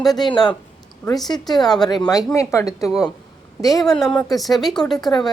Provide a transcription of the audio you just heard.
என்பதை நாம் ருசித்து அவரை மகிமைப்படுத்துவோம். தேவன் நமக்கு செவி கொடுக்கிறவர்.